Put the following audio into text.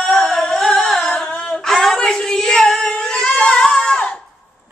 I wish you love.